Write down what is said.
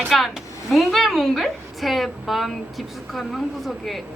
약간 몽글몽글? 제 마음 깊숙한 한 구석에.